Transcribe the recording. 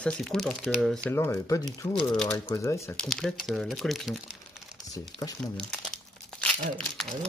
Ça c'est cool parce que celle-là on l'avait pas du tout, Rayquaza, et ça complète la collection. C'est vachement bien. Ah, ouais.